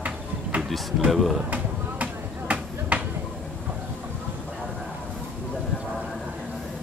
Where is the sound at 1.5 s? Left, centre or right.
Right.